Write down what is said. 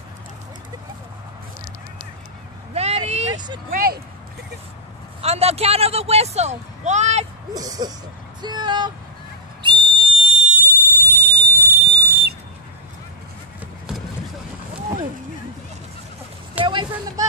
Ready? Wait. On the count of the whistle. 1, 2. Stay away from the bus.